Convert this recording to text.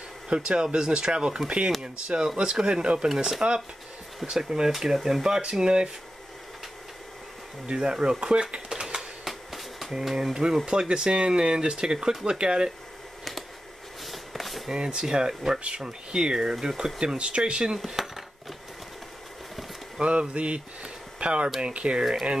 Hotel Business Travel Companion. So let's go ahead and open this up. Looks like we might have to get out the unboxing knife. We'll do that real quick. And we will plug this in and just take a quick look at it and see how it works from here. Do a quick demonstration of the power bank here. And